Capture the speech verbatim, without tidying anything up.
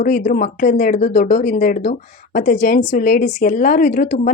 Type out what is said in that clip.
ಇದ್ರು, ಮಕ್ಕಳಿಂದ ಹಿಡಿದು ದೊಡ್ಡವರಿಂದ ಹಿಡಿದು ಮತ್ತು ಜೆಂಟ್ಸು, ಲೇಡೀಸ್ ಎಲ್ಲರೂ ಇದ್ದರು. ತುಂಬ.